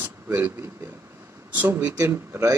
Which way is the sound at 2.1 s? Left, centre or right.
Right.